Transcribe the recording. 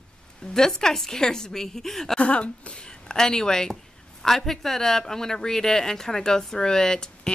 This guy scares me. Anyway, I picked that up. I'm going to read it and kind of go through it.